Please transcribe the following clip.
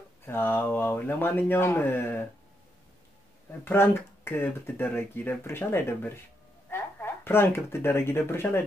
አዎ። ለማንኛውም prank ብትደረጊ ይደብርሻል አይደብርሽ? Prank ብትደረጊ ይደብርሻል?